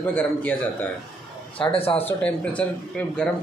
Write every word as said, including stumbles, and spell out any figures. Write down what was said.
पे गर्म किया जाता है। साढ़े सात सौ टेम्परेचर पे गर्म।